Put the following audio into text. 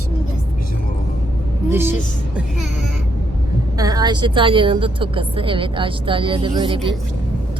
Bizim oralar. Dışı. Ha, Ayşe Talya'nın da tokası. Evet, Ayşe Talya'da böyle bir